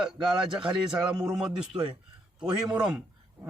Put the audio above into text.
गाळाच्या खाली सगळा मुरुमच दिसतोय, तोही मुरुम.